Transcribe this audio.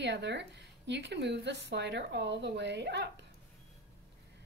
The other, you can move the slider all the way up.